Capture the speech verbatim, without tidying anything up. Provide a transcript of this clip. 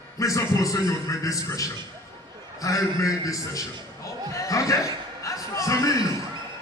Me supposed to use my discretion. I made this session. Okay. Okay? That's right. So me know.